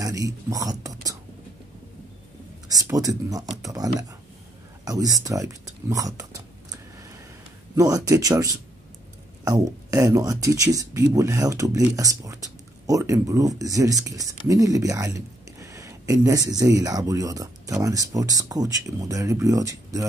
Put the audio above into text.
يعني إيه؟ مخطط. Spotted منقط طبعا لا، أو striped مخطط. نقط teachers أو نقط teaches people how to play a sport or improve their skills. مين اللي بيعلم الناس إزاي يلعبوا رياضة؟ طبعا sports coach، مدرب رياضي.